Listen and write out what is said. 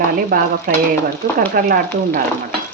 బాగా ఫ్రై అయ్యే వరకు కరకరలాడుతూ ఉండాలన్నమాట.